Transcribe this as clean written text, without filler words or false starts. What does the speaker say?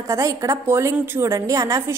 కదా, ఇక్కడ పోలింగ్ చూడండి.